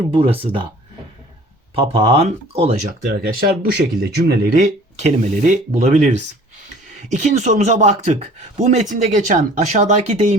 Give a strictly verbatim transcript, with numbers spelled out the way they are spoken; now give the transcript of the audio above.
Burası da papağan olacaktır arkadaşlar. Bu şekilde cümleleri, kelimeleri bulabiliriz. İkinci sorumuza baktık. Bu metinde geçen aşağıdaki deyim